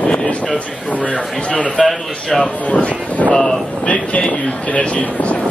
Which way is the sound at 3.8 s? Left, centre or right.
Left.